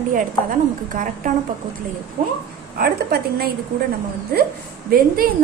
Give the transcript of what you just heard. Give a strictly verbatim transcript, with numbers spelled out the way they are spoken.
எடுத்தால் தான் நமக்கு கரெக்டான பக்குவத்தில் இருக்கும். அடுத்து பார்த்திங்கன்னா இது கூட நம்ம வந்து வெந்தயம்.